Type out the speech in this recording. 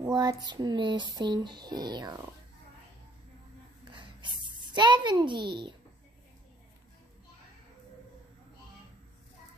What's missing here? 70.